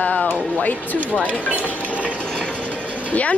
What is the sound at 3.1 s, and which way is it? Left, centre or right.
Speech, left.